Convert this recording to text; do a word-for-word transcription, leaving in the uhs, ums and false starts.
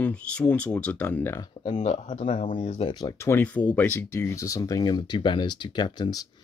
Sworn Swords are done now, and uh, I don't know how many is that. It's like twenty-four basic dudes or something, and the two banners, two captains.